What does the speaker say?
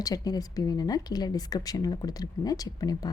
Chutney recipe வேணும்னா கீழே டிஸ்கிரிப்ஷனில் கொடுத்துருக்குங்க, செக் பண்ணி பாருங்கள்.